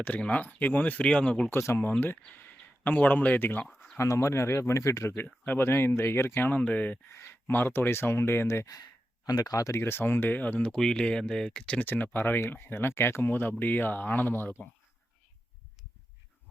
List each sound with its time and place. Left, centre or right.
0.0 s speech: left
1.5 s speech: left
1.9 s speech: left
3.7 s a sound: centre
3.9 s speech: left
5.1 s speech: left
7.1 s speech: left
9.2 s speech: left
9.8 s speech: left
10.6 s speech: centre
11.8 s speech: left